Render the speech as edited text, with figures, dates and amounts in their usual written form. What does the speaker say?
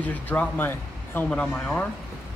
Just drop my helmet on my arm.